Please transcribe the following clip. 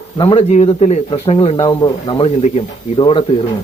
നമ്മുടെ ജീവിതത്തിൽ പ്രശ്നങ്ങൾ ഉണ്ടാവുമ്പോൾ നമ്മൾ ചിന്തിക്കും ഇതോടെ തീർന്നു.